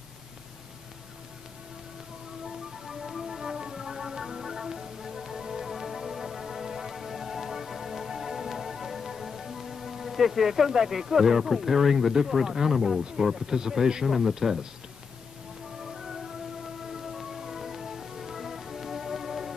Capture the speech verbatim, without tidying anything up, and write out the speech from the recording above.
They are preparing the different animals for participation in the test.